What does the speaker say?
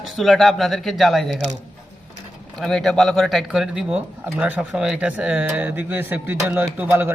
চুলাটা আপনাদেরকে জ্বালাই দেখাবো। আমি এটা ভালো করে টাইট করে দিব। আপনারা সবসময় এটা দিকে সেফটির জন্য একটু ভালো করে।